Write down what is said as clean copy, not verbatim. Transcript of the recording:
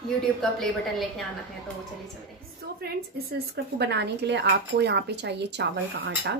YouTube का play button लेके आना है। तो चलिए चलते हैं। सो फ्रेंड्स, इस स्क्रब को बनाने के लिए आपको यहाँ पे चाहिए चावल का आटा।